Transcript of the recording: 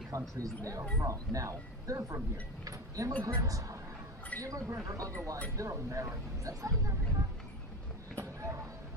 Countries that they are from. Now, they're from here. Immigrant or otherwise, they're Americans. That's how you.